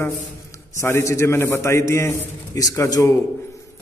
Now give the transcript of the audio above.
सारी चीज़ें मैंने बताई दी हैं। इसका जो